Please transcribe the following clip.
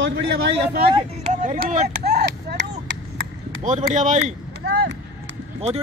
बहुत बढ़िया भाई अशफाक, वेरी गुड, बहुत बढ़िया भाई, बहुत।